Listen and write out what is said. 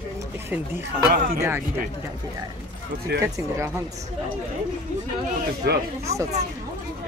Ik vind die gaaf. Die daar, die daar, die daar, die daar. Die ketting die daar hangt. Wat is dat? Is dat?